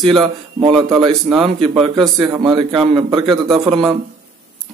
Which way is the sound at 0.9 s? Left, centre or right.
Centre.